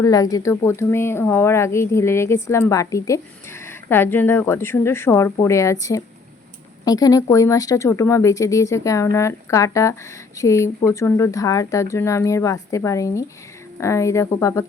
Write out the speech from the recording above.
লাগছে। তো প্রথমে হওয়ার আগেই ঢেলে রেখেছিলাম বাটিতে, তার জন্য দেখো কত সুন্দর সর পড়ে আছে। এখানে কই মাছটা ছোটো মা বেঁচে দিয়েছে, কেননা কাটা সেই প্রচণ্ড ধার, তার জন্য আমি আর বাঁচতে পারিনি। এই দেখো পাপা।